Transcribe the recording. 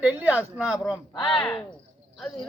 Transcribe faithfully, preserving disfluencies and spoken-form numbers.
Delhi Hastinapuram. அது.